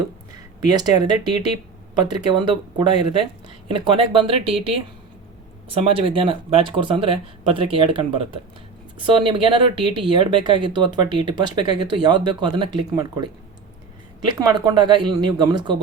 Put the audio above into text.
PSTR ಇದೆ, TET ಪತ್ರಿಕೆ 1 ಕೂಡ ಇರುತ್ತೆ. ಇನ್ನು ಕೊನೆಗೆ ಬಂದರೆ TET ಸಮಾಜ ವಿಜ್ಞಾನ ಬ್ಯಾಚ್ ಕೋರ್ಸ್ ಅಂದರೆ ಪತ್ರಿಕೆ 2 ಕಂಡು ಬರುತ್ತೆ. ಸೊ ನಿಮ್ಗೇನಾದ್ರು TET 2 ಬೇಕಾಗಿತ್ತು ಅಥವಾ TET first ಬೇಕಾಗಿತ್ತು, ಯಾವ್ದು ಬೇಕೋ ಅದನ್ನು ಕ್ಲಿಕ್ ಮಾಡ್ಕೊಳ್ಳಿ. ಕ್ಲಿಕ್ ಮಾಡ್ಕೊಂಡಾಗ ಇಲ್ಲಿ ನೀವು ಗಮನಿಸ್ಕೋಬೋದು.